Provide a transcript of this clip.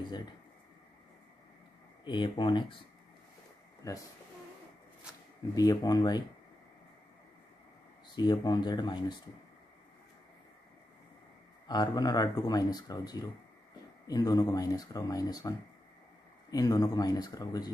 Z, a upon x plus b upon y c upon z minus 2। R1 और R2 को minus कराओ 0, इन दोनों को minus कराओ -1, इन दोनों को माइनस कराओगे 0।